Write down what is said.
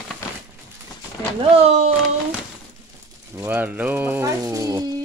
Hello. Waduh. Makasih.